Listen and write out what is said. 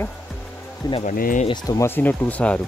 किनभने यस्तो मसिनो टुसाहरू।